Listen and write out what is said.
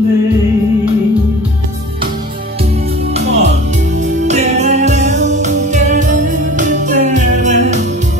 Come on.